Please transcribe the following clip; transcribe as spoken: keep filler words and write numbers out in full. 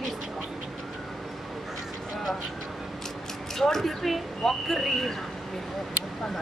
Third day पे walk कर रही है।